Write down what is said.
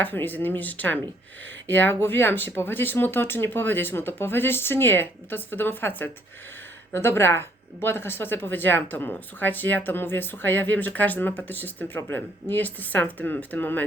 I z innymi rzeczami. Ja głowiłam się, powiedzieć mu to, czy nie powiedzieć mu to, powiedzieć czy nie, bo to jest wiadomo facet. No dobra, była taka sytuacja, powiedziałam to mu. Słuchajcie, ja to mówię, słuchaj, ja wiem, że każdy ma praktycznie z tym problem. Nie jesteś sam w tym momencie.